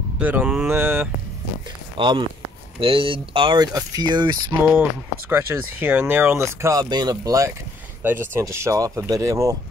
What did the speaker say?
Bit on there. There are a few small scratches here and there on this car being a black. They just tend to show up a bit more.